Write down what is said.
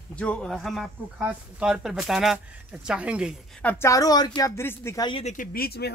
जो हम आपको खास तौर पर बताना चाहेंगे। अब चारों ओर की आप दृश्य दिखाइए, देखिए बीच में।